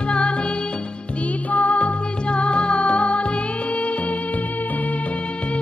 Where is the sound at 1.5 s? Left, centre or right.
Left.